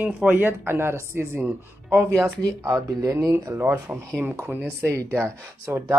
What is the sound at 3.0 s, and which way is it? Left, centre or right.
Speech, right.